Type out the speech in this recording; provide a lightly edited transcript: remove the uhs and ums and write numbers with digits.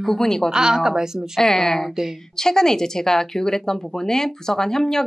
부분이거든요. 아, 아까 말씀해 주셨던. 네. 네. 최근에 이제 제가 교육을 했던 부분은 부서 간 협력.